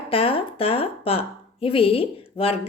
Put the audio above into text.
ట, త, ప ఇవి వర్గ.